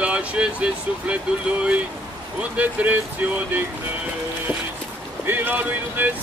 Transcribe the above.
Așeze sufletul lui, unde drepții odihnesc. Mila lui Dumnezeu.